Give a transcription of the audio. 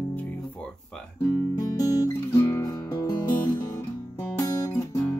3, 4, 5.